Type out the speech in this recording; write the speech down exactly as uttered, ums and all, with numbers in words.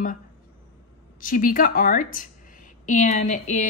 Chibika Art, and it